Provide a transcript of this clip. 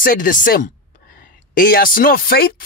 Said the same. He has no faith.